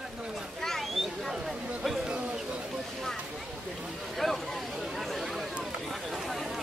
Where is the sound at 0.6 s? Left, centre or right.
Centre.